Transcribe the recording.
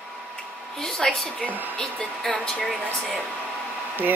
He just likes to eat the cherry, that's it. Yeah.